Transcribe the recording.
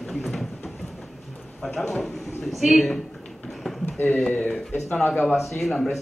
¿Falta algo? Sí. Esto no acaba así, la empresa.